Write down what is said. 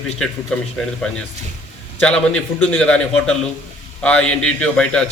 State food commission అనేది పనిచేస్తుంది. చాలామంది ఫుడ్ ఉంది కదా అని హోటళ్ళు ఏంటి బయట.